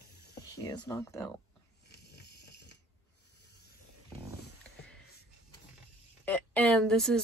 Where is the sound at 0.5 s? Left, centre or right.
Centre.